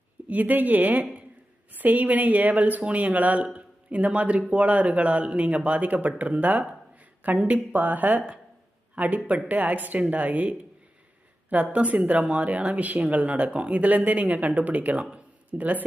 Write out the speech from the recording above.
இதையே செய்வினை ஏவல் சூனியங்களால் இந்த மாதிரி கோளாறுகளால் நீங்கள் பாதிக்கப்பட்டிருந்தால் கண்டிப்பாக அடிபட்டு ஆக்சிடெண்ட் ஆகி ரத்தம் சிந்துற மாதிரியான விஷயங்கள் நடக்கும். இதுலேருந்தே நீங்கள் கண்டுபிடிக்கலாம். இதில்.